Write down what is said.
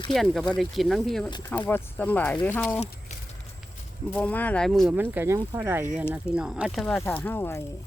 เพี้ยนก็บ่ได้กินบางทีเฮาบ่สำบายหรือเฮา บ่มาหลายมื้อมันก็ยังพอได้อยู่นะพี่น้องแต่ว่าถ้าเฮาไอ้